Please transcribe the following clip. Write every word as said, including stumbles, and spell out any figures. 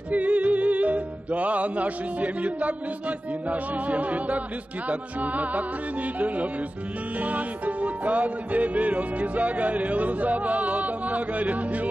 Да, наши семьи так близки, и наши земли так близки, так чудно, так пленительно близки, как две березки за горелым, за болотом на горе. И